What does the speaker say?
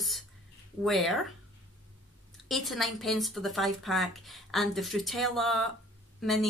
Were 89 pence for the 5-pack, and the Fruitella mini